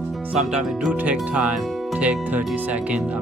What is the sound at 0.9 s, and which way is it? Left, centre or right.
Speech, right.